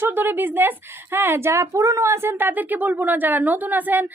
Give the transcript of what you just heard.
ধরে বিজনেস। হ্যাঁ, যারা পুরনো আছেন তাদেরকে বলবো না, যারা নতুন আছেন।